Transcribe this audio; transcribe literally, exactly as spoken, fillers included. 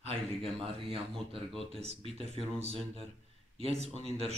Heilige Maria, Mutter Gottes, bitte für uns Sünder, jetzt und in der